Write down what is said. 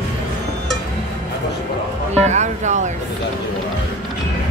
We are out of dollars.